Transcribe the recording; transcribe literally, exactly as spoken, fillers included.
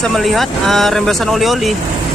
Bisa melihat uh, rembesan oli-oli.